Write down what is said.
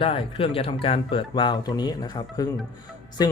ได้เครื่องจะทำการเปิดวาล์วตัวนี้นะครับซึ่ง